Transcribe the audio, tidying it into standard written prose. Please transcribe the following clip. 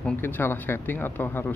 Mungkin salah setting atau harus.